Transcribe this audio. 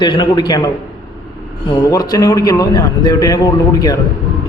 അത്യാവശ്യം കുടിക്കാണ്ടാവും. മോള് കുറച്ച് തന്നെ കുടിക്കുള്ളൂ, ഞാനും ദേവട്ടിനെ കൂടുതൽ കുടിക്കാറ്.